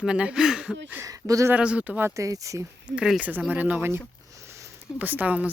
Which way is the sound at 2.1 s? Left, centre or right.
Right.